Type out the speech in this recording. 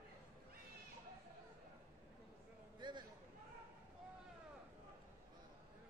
Девет.